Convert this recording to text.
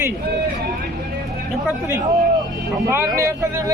31, 12 ને 31.